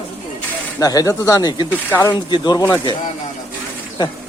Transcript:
না, সেটা তো জানি, কিন্তু কারণ কি ধরবো না কে? না না না।